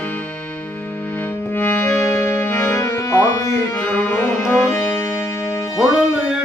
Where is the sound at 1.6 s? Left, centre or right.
Left.